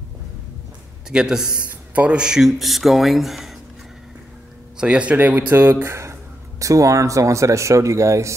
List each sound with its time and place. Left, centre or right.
1.1 s a man's voice: centre
4.7 s a man's voice: centre
5.1 s speech: right
6.6 s speech: right